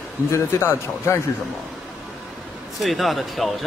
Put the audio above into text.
您觉得最大的挑战是什么？最大的挑战。